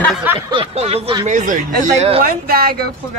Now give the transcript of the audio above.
That's amazing. It's like one bag of